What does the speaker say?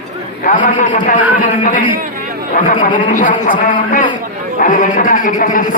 కాబట్టి జత అయిపోయిన వెంటనే ఒక 10 నిమిషాల సమయం ఉంటే వాళ్ళు వెంటనే గిత్త.